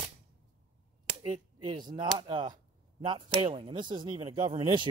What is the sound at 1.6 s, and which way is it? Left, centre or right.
Speech, centre.